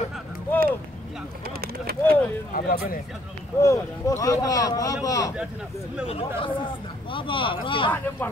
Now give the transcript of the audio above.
Abọ gịnị? Baba, baba. Baba,